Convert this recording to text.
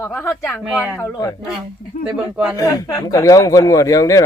อกแล้วเขาจ้างก่อนเขาโหลดเนาะ ได้เบิ่งก่อนเลย มันก็เหลือของเพิ่นงวดเดียวเด้